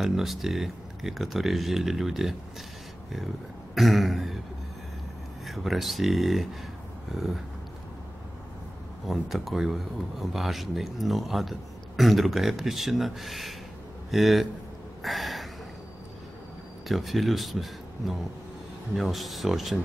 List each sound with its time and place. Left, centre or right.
0.0 s speech: centre
3.7 s throat clearing: centre
5.5 s speech: centre
9.0 s speech: centre
15.0 s a sound: centre
16.8 s speech: centre